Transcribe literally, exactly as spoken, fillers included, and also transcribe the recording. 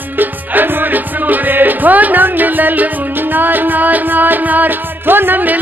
अंगूर चूरे। थो न मिलल उन नार नार नार नार थो न।